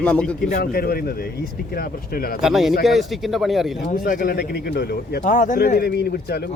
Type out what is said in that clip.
നമുക്ക് സ്റ്റിക്കിന്റെ ആൾക്കാർ പറയുന്നത് ഈ സ്റ്റിക്കിന് ആ പ്രശ്നമില്ല. കാരണം എനിക്ക് ഈ സ്റ്റിക്കിന്റെ പണി അറിയില്ല. ലൂസാക്കുന്ന ടെക്നിക്ക് ഉണ്ടല്ലോ, എത്ര വലിയ മീൻ പിടിച്ചാലും.